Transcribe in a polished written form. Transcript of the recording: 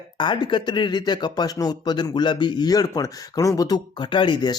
આડકતરી રીતે કપાસનું ઉત્પાદન ગુલાબી ઈયળ પણ ઘણું બધું ઘટાડી દેશે.